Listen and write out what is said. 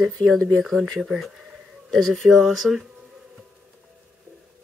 It feel to be a clone trooper? Does it feel awesome?